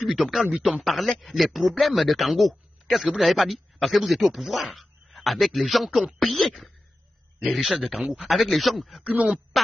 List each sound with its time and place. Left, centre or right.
0.0 s a man's voice: centre
9.0 s speech: right